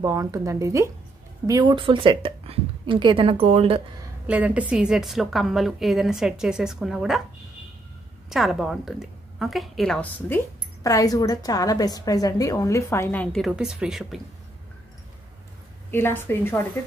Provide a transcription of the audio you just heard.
బాగుంటుందండి ఇది. Beautiful set. ఇంకేదైనా గోల్డ్ లేదంటే సీజెట్స్లో కమ్మలు ఏదైనా సెట్ చేసేసుకున్నా కూడా చాలా బాగుంటుంది. ఓకే, ఇలా వస్తుంది. ప్రైస్ కూడా చాలా బెస్ట్ ప్రైస్ అండి, only 590 rupees free shipping. ఇలా స్క్రీన్ షాట్ అయితే.